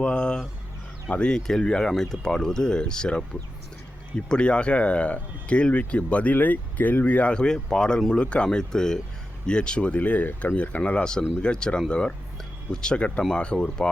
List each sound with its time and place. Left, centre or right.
0.0 s speech: centre
1.3 s speech: centre
4.3 s speech: centre
11.0 s speech: centre